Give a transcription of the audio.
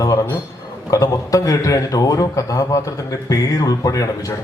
പറഞ്ഞു. കഥ മൊത്തം കേട്ട് കഴിഞ്ഞിട്ട് ഓരോ കഥാപാത്രത്തിന്റെ പേരുൾപ്പെടെയാണ് ബിജുവേട്ടൻ.